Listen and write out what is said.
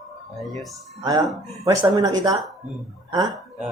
Ayos. Ayo? First time mo nakita? Ha?